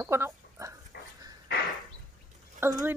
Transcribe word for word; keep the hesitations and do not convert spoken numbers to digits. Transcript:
Con nào. Ơi.